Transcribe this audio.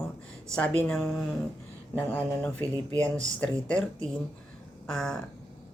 Sabi ng Philippians 3:13,